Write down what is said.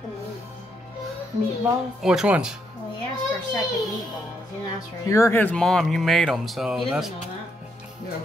Meatballs? Which ones? Well, he asked for second meatballs. He didn't ask for You're his mom. You made them, so that's. He doesn't know that. Yeah.